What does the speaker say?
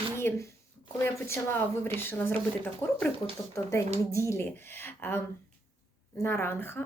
І коли я почала, вирішила зробити таку рубрику, тобто день неділі Наранха.